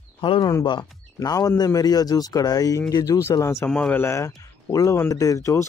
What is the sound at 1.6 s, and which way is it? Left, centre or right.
Speech, left.